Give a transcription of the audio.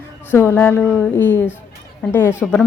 శూలాలు ఈ అంటే శుభ్రం.